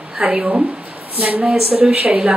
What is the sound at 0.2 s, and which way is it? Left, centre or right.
Speech, right.